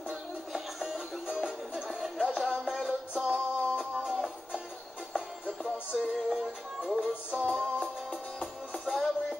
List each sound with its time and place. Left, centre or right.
0.1 s music: centre
1.9 s music: centre
5.9 s music: centre
6.1 s music: centre
7.8 s music: centre
8.7 s music: centre